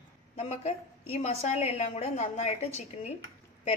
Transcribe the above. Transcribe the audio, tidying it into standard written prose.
നമുക്ക് ഈ മസാല എല്ലാം കൂടെ നന്നായിട്ട് ചിക്കനിൽ.